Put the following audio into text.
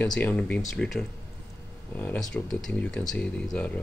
Can see on beam splitter. Rest of the thing you can see, these are.